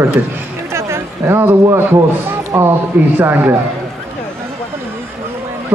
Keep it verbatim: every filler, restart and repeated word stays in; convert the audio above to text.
Heritage. They are the workhorse of East Anglia.